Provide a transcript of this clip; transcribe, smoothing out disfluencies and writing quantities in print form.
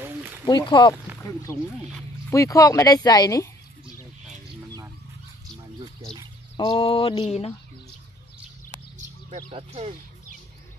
ปุ๋ยคอก ครึ่งถุง ปุ๋ยคอกไม่ได้ใส่นี่ ไม่ได้ใส่มันหยุดใจ โอ้ดีเนาะ แบบตัดเชิง